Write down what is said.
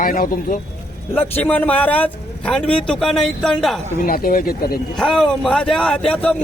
काय नाव तुमचं? लक्ष्मण महाराज खांडवी, तुका नाईक तांडा. तुम्ही नातेवाईक आहेत का त्यांचे? हा, माझ्या आत्याचं.